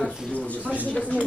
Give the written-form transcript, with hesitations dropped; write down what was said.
Судове засідання.